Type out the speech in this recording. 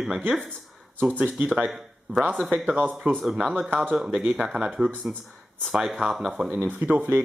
Man Gifts, sucht sich die drei Wrath-Effekte raus plus irgendeine andere Karte und der Gegner kann halt höchstens zwei Karten davon in den Friedhof legen.